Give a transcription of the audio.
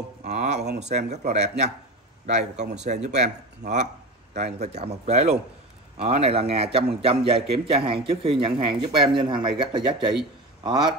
Đó, bà con mình xem rất là đẹp nha. Đây bà con mình xem giúp em. Đó, đây người ta chạm một đế luôn. Đó, này là ngà 100% về kiểm tra hàng trước khi nhận hàng giúp em, nên hàng này rất là giá trị. Đó.